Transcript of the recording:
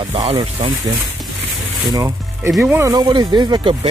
$1 something, you know. If you want to know what is this, like a